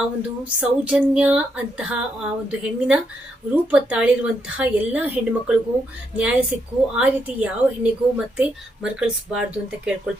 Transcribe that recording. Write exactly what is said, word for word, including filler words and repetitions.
ಆ ಒಂದು ಸೌಜನ್ಯ ಅಂತಹ ಆ ಒಂದು ಹೆಣ್ಣಿನ ರೂಪ ತಾಳಿರುವಂತಹ ಎಲ್ಲ ಹೆಣ್ಣು ಮಕ್ಕಳಿಗೂ ನ್ಯಾಯ ಸಿಕ್ಕು, ಆ ರೀತಿ ಯಾವ ಹೆಣ್ಣಿಗೂ ಮತ್ತೆ ಮರುಕಳಿಸಬಾರ್ದು ಅಂತ ಕೇಳ್ಕೊಳ್ತೀನಿ.